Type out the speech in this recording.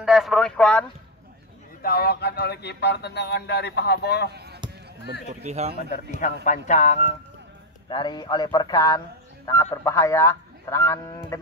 Des Bro Ikhwan. Ditawakan oleh kiper tendangan dari Pahabol. Bentur tihang. Bentur tihang pancang dari Oliver Kahn, sangat berbahaya. Serangan demi.